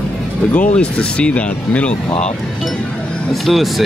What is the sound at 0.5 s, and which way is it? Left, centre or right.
Speech, centre.